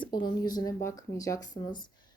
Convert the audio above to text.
Onun yüzüne bakmayacaksınız.